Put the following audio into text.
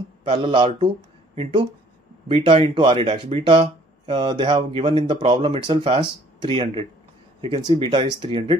parallel R2 into beta into RE dash. Beta they have given in the problem itself as 300. You can see beta is 300.